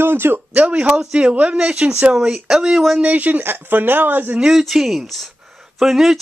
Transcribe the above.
They'll be hosting a elimination ceremony every elimination for now as the new teams. For new.